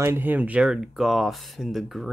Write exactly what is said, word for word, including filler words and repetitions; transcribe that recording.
Behind him, Jared Goff in the green.